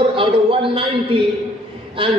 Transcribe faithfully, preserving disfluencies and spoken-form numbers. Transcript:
Out of one ninety and.